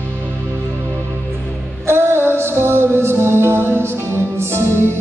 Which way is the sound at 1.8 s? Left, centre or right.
Right.